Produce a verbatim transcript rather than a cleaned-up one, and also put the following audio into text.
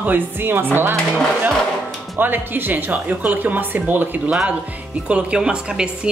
Arrozinho, uma salada, hein? Olha aqui, gente, ó, eu coloquei uma cebola aqui do lado e coloquei umas cabecinhas.